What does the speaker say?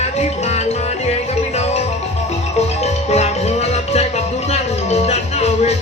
ที่ผ่านมานี่เองครับพี่น้อง กราบขอรับใจกับทุกท่านด้านหน้าเว